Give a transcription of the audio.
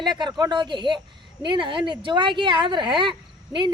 ಕರ್ಕೊಂಡೋಗಿ ನೀನು ನಿಜವಾಗಿ ಆದ್ರೆ ನೀನು.